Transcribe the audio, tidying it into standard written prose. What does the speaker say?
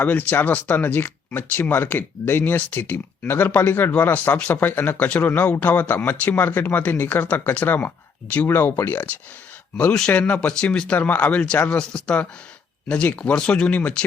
આવેલ ચાર રસ્તા નજીક મચ્છી માર્કેટ દયનીય સ્થિતિમાં. નગરપાલિકા દ્વારા સાફ સફાઈ અને કચરો ન ઉઠાવાતા મચ્છી માર્કેટમાંથી નીકળતા કચરામાં જીવડાઓ પડ્યા છે. ભરૂચ શહેરના પશ્ચિમ વિસ્તારમાં આવેલ ચાર રસ્તા નજીક વર્ષો જૂની મચ્છી